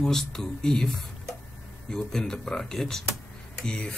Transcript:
Equals to if, you open the bracket, if.